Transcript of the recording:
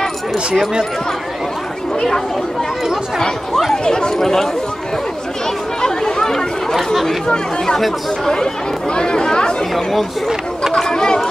Good to see you, mate. Well done. The kids, the young ones.